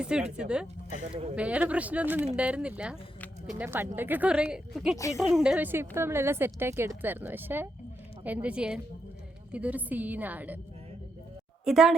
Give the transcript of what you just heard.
പിടിച്ചത്. വേറെ പ്രശ്നമൊന്നും ഉണ്ടായിരുന്നില്ല. പിന്നെ പണ്ടൊക്കെ കുറേ കിട്ടിയിട്ടുണ്ട്. പക്ഷെ ഇപ്പം നമ്മളെല്ലാം സെറ്റാക്കി എടുത്തായിരുന്നു. പക്ഷെ എന്ത് ചെയ്യാൻ, ഇതൊരു സീനാണ്. ഇതാണ്.